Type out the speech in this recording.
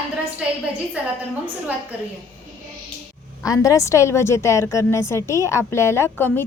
Andhra style भजी. चला तर मग सुरुवात करूया. आंध्रा स्टाईल भजे तयार करण्यासाठी आपल्याला कमी